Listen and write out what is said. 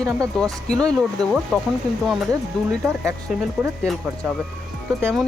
আমরা 10 কিলোই লোড দেবো তখন কিন্তু আমাদের 2 লিটার 100 ml করে তেল খরচা হবে। তো তেমনই।